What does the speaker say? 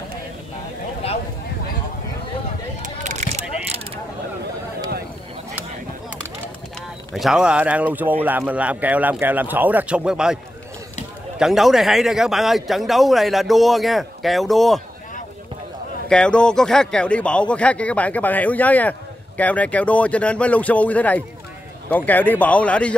Thằng Sáu đang lu su làm kèo làm sổ rất sung các bạn ơi. Trận đấu này hay đây các bạn ơi, trận đấu này là đua nha, kèo đua. Kèo đua có khác, kèo đi bộ có khác nha các bạn hiểu nhớ nha. Kèo này kèo đua cho nên mới lu su như thế này. Còn kèo đi bộ là đi.